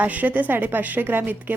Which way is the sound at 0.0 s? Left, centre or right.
Right.